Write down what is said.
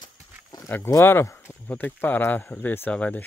Agora vou ter que parar, ver se ela vai deixar.